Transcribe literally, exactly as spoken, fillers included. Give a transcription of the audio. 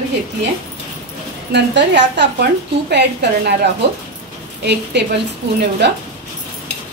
घेतली आहे. नंतर यात आपण तूप ॲड करणार आहोत एक टेबल स्पून एवढं.